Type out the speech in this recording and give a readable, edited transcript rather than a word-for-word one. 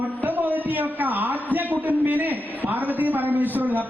మొట్టమొదటి యొక్క ఆద్య కుటుంబినే పార్వతీ పరమేశ్వరుడు.